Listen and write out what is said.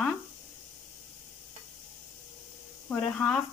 ஒரு ஹாஃப்.